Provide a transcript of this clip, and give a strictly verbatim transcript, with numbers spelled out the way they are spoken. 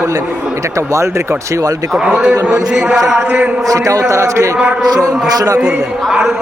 করলেন, এটা একটা ওয়ার্ল্ড রেকর্ড। সেই ওয়ার্ল্ড রেকর্ড কতজন মানুষ করছেন সেটাও তারা আজকে ঘোষণা করবেন।